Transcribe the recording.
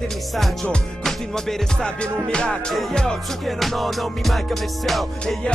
Saggio, continuo a bere sabbia in un miraggio. E io ciò che non ho non mi manca messeo. E io.